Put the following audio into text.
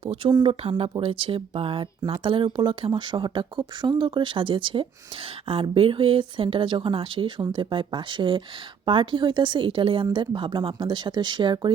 প্রচণ্ড ঠান্ডা পড়েছে, বাট নাতালের উপলক্ষে আমার শহরটা খুব সুন্দর করে সাজিয়েছে। আর বের হয়ে সেন্টারে যখন আসি শুনতে পাই পাশে পার্টি হইতেছে ইটালিয়ানদের। ভাবলাম আপনাদের সাথে শেয়ার করি।